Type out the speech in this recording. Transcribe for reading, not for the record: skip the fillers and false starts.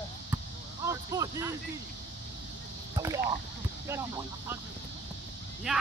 Oh, too easy. Oh, yeah. Got you. Yeah.